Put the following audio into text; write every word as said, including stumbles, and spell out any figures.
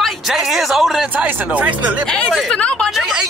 Jay is older than Tyson though. Tyson a little boy. Age is the number. Jay eight.